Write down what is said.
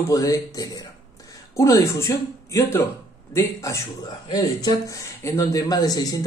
De Telegram. Uno de difusión y otro de ayuda, de chat, en donde más de 600